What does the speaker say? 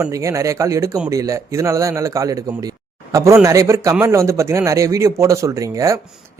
பண்ணுறீங்க, நிறைய கால் எடுக்க முடியல. இதனால தான் என்னால் கால் எடுக்க முடியும். அப்புறம் நிறைய பேர் கமெண்ட்ல வந்து பார்த்தீங்கன்னா நிறைய வீடியோ போட சொல்கிறீங்க.